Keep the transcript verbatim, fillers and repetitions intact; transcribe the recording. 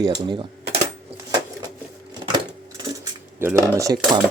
ลียร์ตรงนี้ก่อน เดี๋ยวเรามาเช็คความ